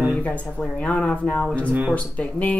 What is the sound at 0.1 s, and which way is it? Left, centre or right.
Speech, centre.